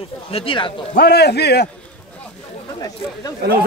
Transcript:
ندير على ما رايح فيها.